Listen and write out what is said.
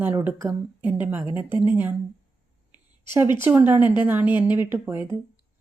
എന്നാൽ ഒടുക്കം എന്റെ മകനെ തന്നെ ഞാൻ ശപിച്ചുകൊണ്ടാണ് എന്റെ നാണി എന്നെ വിട്ടു പോയത്.